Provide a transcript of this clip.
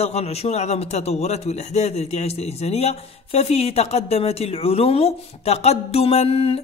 القرن العشرون أعظم التطورات والأحداث التي عاشتها الإنسانية، ففيه تقدمت العلوم تقدما.